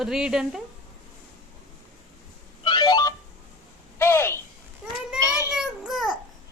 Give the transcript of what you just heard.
Read అంటే? A.